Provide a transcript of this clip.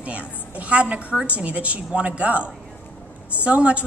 Dance. It hadn't occurred to me that she'd want to go. So much.